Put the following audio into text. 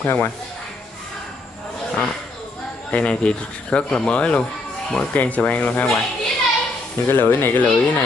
Ha các bạn. Đó. Cây này thì rất là mới luôn, mới ken xà beng luôn ha các bạn. Nhưng cái lưỡi này.